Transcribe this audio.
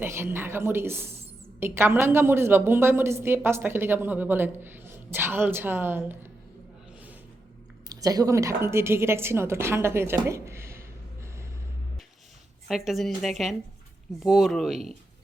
দেখেন নাগা মরিচ, এই কামরাঙ্গা মরিচ বা বোম্বাই মরিচ দিয়ে পাস্তা খেলে কেমন হবে বলেন? ঝাল ঝাল। যাই হোক, আমি ঢাকনা দিয়ে ঢেকে রাখছি, নয়তো ঠান্ডা হয়ে যাবে। আরেকটা জিনিস দেখেন, বরই।